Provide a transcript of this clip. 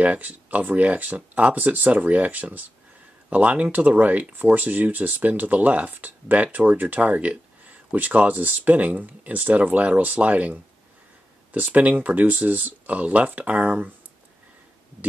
Opposite set of reactions. Aligning to the right forces you to spin to the left, back toward your target, which causes spinning instead of lateral sliding. The spinning produces a left arm.